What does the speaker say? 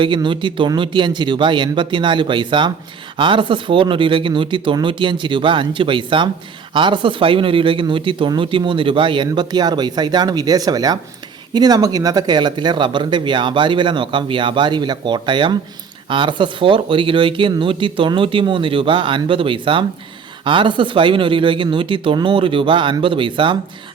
195 രൂപ 84 പൈസ. RSS 4-ന് ഒരു കിലോയ്ക്ക് 195 രൂപ 5 പൈസ. RSS 5-ന് ഒരു കിലോയ്ക്ക് 193 രൂപ 86 പൈസ. ഇതാണ് വിദേശ വില. ഇനി നമുക്ക് ഇന്നത്തെ കേരളത്തിലെ റബ്ബറിന്റെ വ്യാപാരി വില നോക്കാം. വ്യാപാരി വില കോട്ടയം RSS 4 ഒരു കിലോയ്ക്ക് 193 രൂപ 50 പൈസ. RSS 5-ന് ഒരു കിലോയ്ക്ക് 190 രൂപ 50 പൈസ.